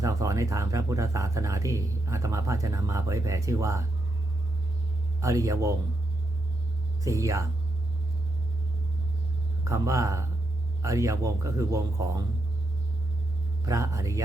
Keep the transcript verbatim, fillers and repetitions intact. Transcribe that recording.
สั่งสอนในทางพระพุทธศาสนาที่อาตมาภาพจะนำมาเผยแผ่ชื่อว่า อริยวงศ์ สี่อย่าง คำว่า อริยวงศ์ก็คือวงของ พระอริย